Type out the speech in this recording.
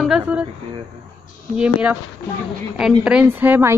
सूरज, ये मेरा एंट्रेंस है।